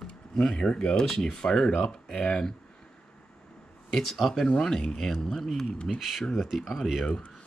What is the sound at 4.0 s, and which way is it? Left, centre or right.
Speech, centre.